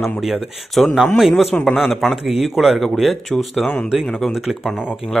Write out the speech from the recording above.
முடியாது. ஸோ நம்ம இன்வெஸ்ட்மெண்ட் பண்ண அந்த பணத்துக்கு ஈக்குவலாக இருக்கக்கூடிய சூஸ் தான் வந்து இங்கே வந்து கிளிக் பண்ணோம், ஓகேங்களா?